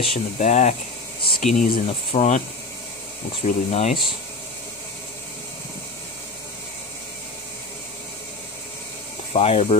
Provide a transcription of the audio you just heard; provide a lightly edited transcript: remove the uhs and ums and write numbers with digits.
In the back, skinny's in the front. Looks really nice. Firebird.